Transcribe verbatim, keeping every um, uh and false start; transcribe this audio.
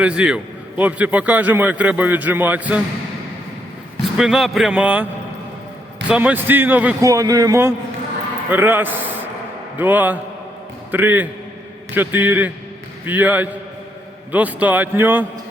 Разів. Хлопці, покажемо, як треба віджиматися. Спина пряма. Самостійно виконуємо. Раз, два, три, чотири, п'ять. Достатньо.